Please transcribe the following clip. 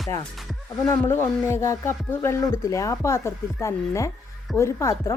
കേട്ടോ. അപ്പോൾ നമ്മൾ 1.25 കപ്പ് വെള്ളം എടുത്തില്ലേ, ആ പാത്രത്തിൽ തന്നെ ഒരു പാത്രം.